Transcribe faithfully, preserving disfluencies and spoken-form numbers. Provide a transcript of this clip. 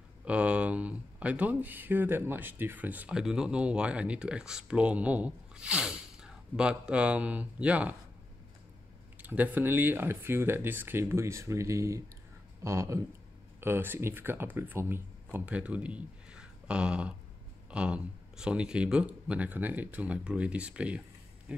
Um, I don't hear that much difference. I do not know why. I need to explore more. But um, yeah, definitely I feel that this cable is really uh, a, a significant upgrade for me compared to the uh, um, Sony cable when I connect it to my Blu-ray disc player.